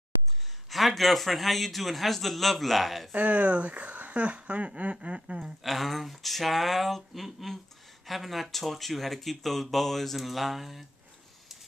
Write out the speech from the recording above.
Hi, girlfriend. How you doing? How's the love life? Oh, Child, haven't I taught you how to keep those boys in line?